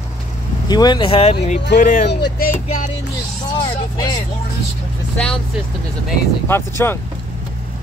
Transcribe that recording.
He went ahead and he put in what they got in this car, but man, the sound system is amazing. Pop the trunk.